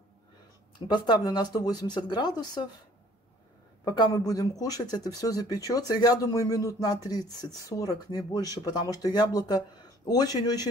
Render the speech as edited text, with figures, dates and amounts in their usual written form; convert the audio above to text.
Поставлю на 180 градусов. Пока мы будем кушать, это все запечется. Я думаю, минут на 30-40, не больше, потому что яблоко очень-очень